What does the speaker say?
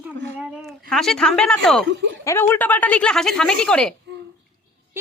হাসি থামবে না তো। এবার উল্টো পাল্টা লিখলে হাসি থামে কি করে?